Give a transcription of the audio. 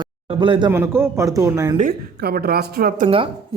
డబ్బులు అయితే మనకు పడుతూ ఉన్నాయండి. కాబట్టి రాష్ట్ర వ్యాప్తంగా.